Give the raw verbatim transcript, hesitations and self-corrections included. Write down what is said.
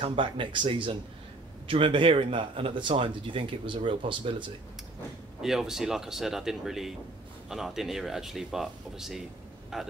Come back next season. Do you remember hearing that? And at the time, did you think it was a real possibility? Yeah, obviously, like I said, I didn't really, I know I didn't hear it actually, but obviously at